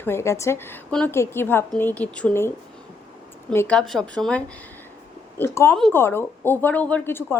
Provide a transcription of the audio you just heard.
হয়ে গেছে, কোনো কেকি ভাব নেই, কিচ্ছু নেই। মেকআপ সবসময় কম করো, ওভার ওভার কিছু করো।